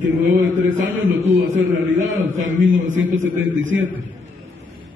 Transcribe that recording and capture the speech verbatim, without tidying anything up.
Que luego de tres años lo pudo hacer realidad, o sea, en mil novecientos setenta y siete.